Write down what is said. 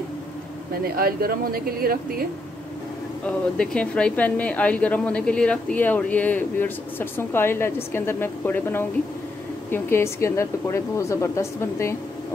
मैंने ऑयल गर्म होने के लिए रख दिए और देखें फ्राई पैन में ऑयल गर्म होने के लिए रख दिया है। और ये व्यूअर्स सरसों का ऑयल है जिसके अंदर मैं पकौड़े बनाऊंगी, क्योंकि इसके अंदर पकौड़े बहुत ज़बरदस्त बनते हैं।